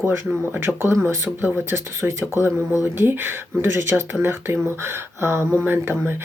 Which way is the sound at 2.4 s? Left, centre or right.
Left.